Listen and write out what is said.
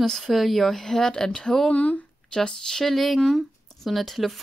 Fill Your Heart and Home, Just Chilling, so eine